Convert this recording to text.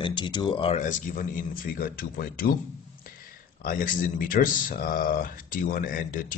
And T2 are as given in figure 2.2. Ix is in meters, T1 and